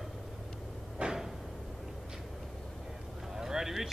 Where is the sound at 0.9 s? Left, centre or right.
Centre.